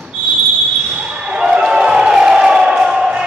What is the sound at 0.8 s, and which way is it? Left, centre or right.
Basketball bounce, centre.